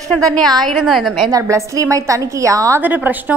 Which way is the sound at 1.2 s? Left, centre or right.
Right.